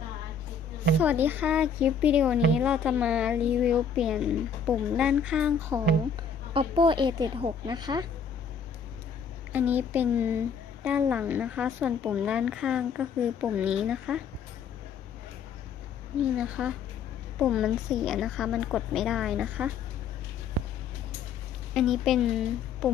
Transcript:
สวัสดีค่ะ คลิปวิดีโอนี้เราจะมารีวิวเปลี่ยนปุ่มด้านข้างของ Oppo A76 นะคะ อันนี้เป็นด้านหลังนะคะ ส่วนปุ่มด้านข้างก็คือปุ่มนี้นะคะ นี่นะคะ ปุ่มมันเสียนะคะ มันกดไม่ได้นะคะ อันนี้เป็นปุ่ม